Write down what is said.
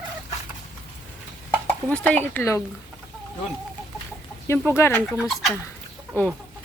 Kumusta yung itlog? Yun. Yung pugaran, kumusta? Oh.